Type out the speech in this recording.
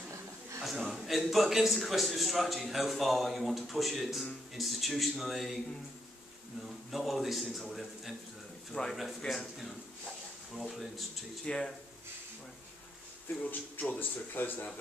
I don't know. But again, it's a question of strategy, how far you want to push it institutionally. You know, not all of these things I would for the ref, because, you know, we're all playing strategic. Yeah. Right. I think we'll draw this to a close now.